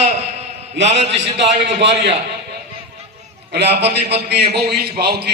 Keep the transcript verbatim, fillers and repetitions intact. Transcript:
નારદજી સીધા આવીને ઉભા રહ્યા. એટલે આ પતિ પત્નીએ બહુ ઈજ ભાવથી.